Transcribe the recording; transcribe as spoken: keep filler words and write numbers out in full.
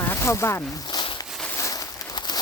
มาเข้าบ้าน